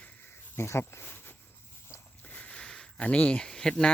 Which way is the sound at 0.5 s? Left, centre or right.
Left.